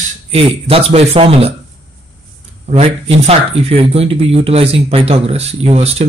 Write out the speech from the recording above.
A. That's by formula, right? In fact, if you're going to be utilizing Pythagoras, you are still